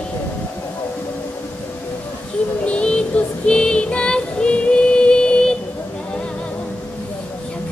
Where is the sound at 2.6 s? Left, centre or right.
Left.